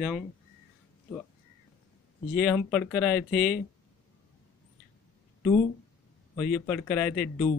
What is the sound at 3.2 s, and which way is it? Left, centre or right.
Speech, left.